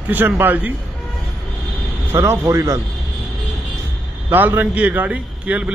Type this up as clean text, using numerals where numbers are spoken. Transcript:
Kishan Pal ji, son of Horilal. लाल रंग की ये गाड़ी KL।